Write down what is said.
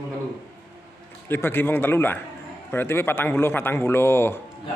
Ya bagi wong telu lah. Berarti kuwi 40 40.